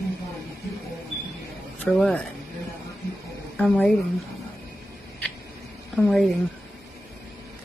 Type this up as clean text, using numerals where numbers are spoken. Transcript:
For what? I'm waiting. I'm waiting.